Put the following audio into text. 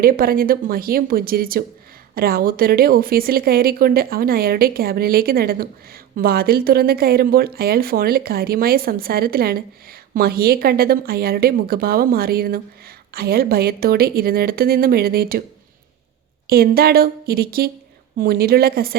പറഞ്ഞതും മഹിയും പുഞ്ചിരിച്ചു. റാവുത്തറുടെ ഓഫീസിൽ കയറിക്കൊണ്ട് അവൻ അയാളുടെ ക്യാബിനിലേക്ക് നടന്നു. വാതിൽ തുറന്ന് കയറുമ്പോൾ അയാൾ ഫോണിൽ കാര്യമായ സംസാരത്തിലാണ്. മഹിയെ കണ്ടതും അയാളുടെ മുഖഭാവം മാറിയിരുന്നു. അയാൾ ഭയത്തോടെ ഇരുന്നിടത്തു നിന്നും എഴുന്നേറ്റു. എന്താടോ, ഇരിക്കി. മുന്നിലുള്ള കസേര.